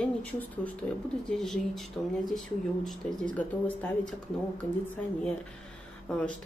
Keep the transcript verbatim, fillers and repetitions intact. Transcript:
Я не чувствую, что я буду здесь жить, что у меня здесь уют, что я здесь готова ставить окно, кондиционер, что